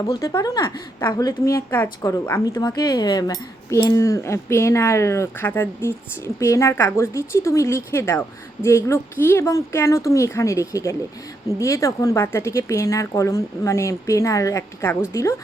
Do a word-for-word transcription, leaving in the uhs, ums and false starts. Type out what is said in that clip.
বলতে পারো না, তাহলে তুমি এক কাজ করো, আমি তোমাকে পেন পেন আর খাতা দিচ্ছি, পেন আর কাগজ দিচ্ছি, তুমি লিখে দাও যে এগুলো কী এবং কেন তুমি এখানে রেখে গেলে। দিয়ে তখন বাচ্চাটিকে পেন আর কলম, মানে পেন আর একটি কাগজ দিল।